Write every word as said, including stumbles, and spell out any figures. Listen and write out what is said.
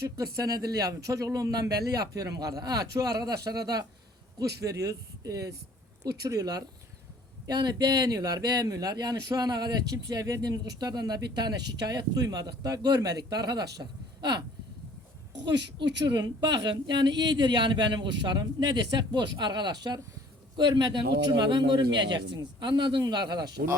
kırk senedir yapıyorum. Çocukluğumdan beri yapıyorum kardeş. Ha, çoğu arkadaşlara da kuş veriyoruz. E, uçuruyorlar. Yani beğeniyorlar, beğenmiyorlar. Yani şu ana kadar kimseye verdiğimiz kuşlardan da bir tane şikayet duymadık da görmedik de arkadaşlar. Ha, kuş uçurun, bakın. Yani iyidir yani benim kuşlarım. Ne desek boş arkadaşlar. Görmeden, uçurmadan Havada görmemiz görünmeyeceksiniz. Anladınız mı arkadaşlar?